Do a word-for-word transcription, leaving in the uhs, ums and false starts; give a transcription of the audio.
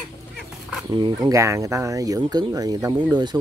Ừ, con gà người ta dưỡng cứng rồi người ta muốn đưa xuống.